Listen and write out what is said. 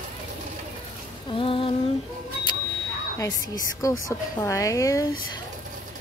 I see school supplies.